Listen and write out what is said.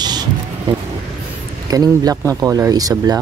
Kaning black nga color is a black.